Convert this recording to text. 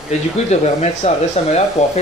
Et du coup, ils devraient remettre ça à WrestleMania pour en fait.